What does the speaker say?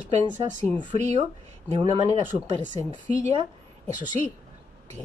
Despensa sin frío, de una manera súper sencilla. Eso sí,